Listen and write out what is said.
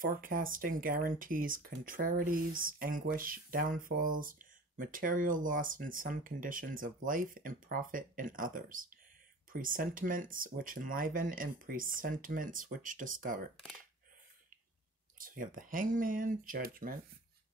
Forecasting guarantees contrarieties, anguish, downfalls, material loss in some conditions of life, and profit in others. Presentiments which enliven and presentiments which discourage. So we have the Hangman, Judgment.